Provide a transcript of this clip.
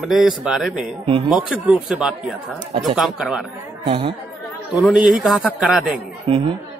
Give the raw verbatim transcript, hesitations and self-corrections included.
हमने इस बारे में मौखिक रूप से बात किया था। अच्छा, जो काम करवा रहे हैं, हाँ हाँ। तो उन्होंने यही कहा था करा देंगे। हम्म।